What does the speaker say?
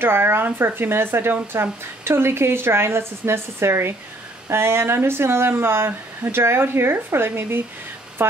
Dryer on them for a few minutes. I don't totally cage dry unless it's necessary. And I'm just going to let them dry out here for like maybe 5.